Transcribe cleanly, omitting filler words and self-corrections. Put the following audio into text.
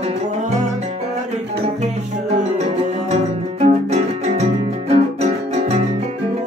Arrif n icewwan.